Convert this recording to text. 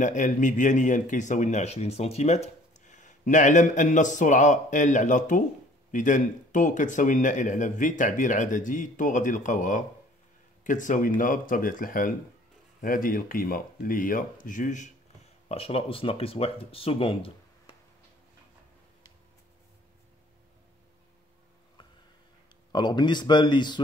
L مبيانيا كيساوي لنا 20 سنتيمتر. نعلم أن السرعة L على tau، إذا tau كتساوي لنا L على V، تعبير عددي. Tau غادي نلقاوها كتساوي لنا بطبيعة الحال هذه القيمة اللي هي 2 10 أس ناقص 1 seconde. Alors بالنسبة.